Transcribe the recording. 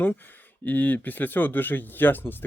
І після цього дуже ясність.